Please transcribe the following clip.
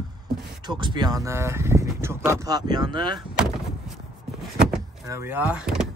Tucks behind there. You tuck that part behind there. There we are.